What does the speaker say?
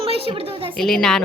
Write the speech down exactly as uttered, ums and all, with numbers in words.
ಇಲ್ಲಿ ನಾನು.